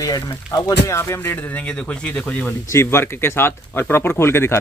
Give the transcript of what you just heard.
Rate में आपको जो यहाँ पे हम रेट दे देंगे, देखो जी, देखो जी वाली जी वर्क के साथ और प्रॉपर खोल के दिखा।